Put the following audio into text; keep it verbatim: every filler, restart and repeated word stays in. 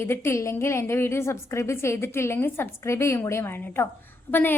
ചെയ്തിട്ടില്ലെങ്കിൽ, എന്റെ video subscribe ചെയ്തിട്ടില്ലെങ്കിൽ സബ്സ്ക്രൈബ് ചെയ്യും കൂടിയും വേണം കേട്ടോ. അപ്പോൾ നേരെ.